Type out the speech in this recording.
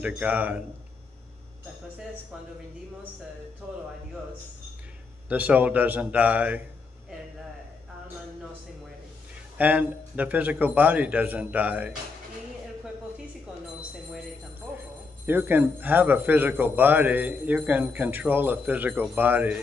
To God, La cosa es cuando rendimos todo a Dios, the soul doesn't die, el alma no se muere. And the physical body doesn't die. Y el cuerpo físico no se muere tampoco. You can have a physical body, you can control a physical body.